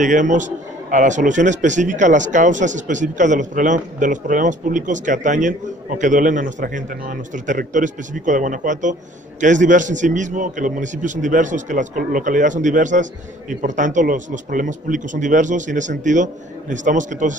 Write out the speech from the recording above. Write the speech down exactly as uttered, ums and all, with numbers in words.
Lleguemos a la solución específica, a las causas específicas de los problemas, de los problemas públicos que atañen o que duelen a nuestra gente, ¿no? A nuestro territorio específico de Guanajuato, que es diverso en sí mismo, que los municipios son diversos, que las localidades son diversas y por tanto los, los problemas públicos son diversos, y en ese sentido necesitamos que todos